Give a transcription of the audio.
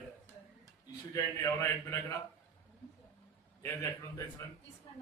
Issue చేయండి. ఎవరా admin అక్కడ? ఏది ఎక్కడ ఉంది? తీసుకురండి.